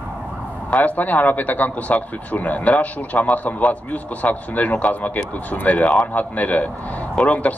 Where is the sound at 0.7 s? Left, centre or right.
Left.